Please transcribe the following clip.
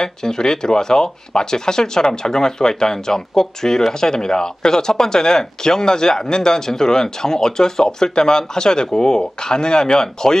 진술이 들어와서 마치 사실처럼 작용할 수가 있다는 점 꼭 주의를 하셔야 됩니다. 그래서 첫 번째는 기억나지 않는다는 진술은 정 어쩔 수 없을 때만 하셔야 되고, 가능하면 거의